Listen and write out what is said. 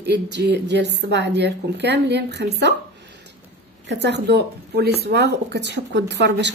الايد ديال الصباع ديالكم كاملين بخمسة. كتاخذوا polissoir وكتحكوا الضفر باش.